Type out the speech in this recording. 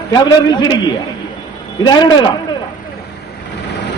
രാവിലെ റീൽസ് ഇടിക്കുക. ഇതാരുടേതാണ്?